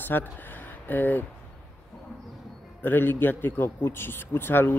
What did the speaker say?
Religia tylko kłóci, skłóca ludzi.